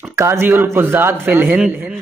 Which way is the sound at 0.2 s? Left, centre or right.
Right.